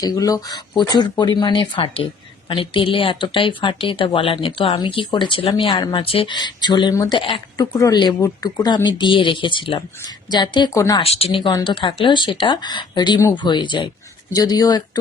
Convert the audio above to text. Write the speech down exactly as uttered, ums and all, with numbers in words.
সেগুলো প্রচুর পরিমাণে ফাটে, মানে তেলে এতটাই ফাটে তা বলার নেই। তো আমি কি করেছিলাম, এই আর মাছের ঝোলের মধ্যে এক টুকরো লেবুর টুকরো আমি দিয়ে রেখেছিলাম, যাতে কোনো আষ্টিনি গন্ধ থাকলেও সেটা রিমুভ হয়ে যায়। যদিও একটু।